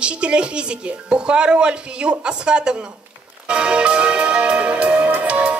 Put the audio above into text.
Учителя физики Бухарову Альфию Асхатовну.